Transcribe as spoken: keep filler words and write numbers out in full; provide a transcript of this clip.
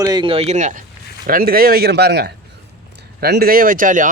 இங்கே வைக்கிறேங்க. ரெண்டு கையை வைக்கிறேன் பாருங்கள். ரெண்டு கையை வச்சாலையும்.